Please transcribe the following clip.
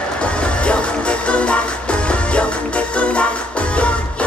呼んでくら、呼んでくら。